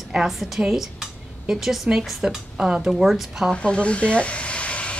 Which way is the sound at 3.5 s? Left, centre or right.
Centre.